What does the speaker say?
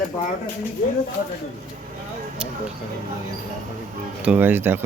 তো গাইস দেখো।